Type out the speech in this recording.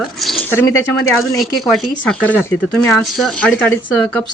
तर मी त्याच्यामध्ये अजून एक एक वाटी साखर घातली. तर तुम्ही आज 2.5-2.5 कप.